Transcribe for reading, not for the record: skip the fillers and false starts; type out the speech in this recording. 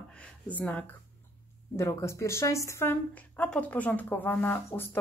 znak droga z pierwszeństwem, a podporządkowana.